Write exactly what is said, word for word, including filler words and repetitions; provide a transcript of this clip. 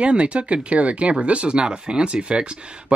Again, they took good care of their camper. This is not a fancy fix, but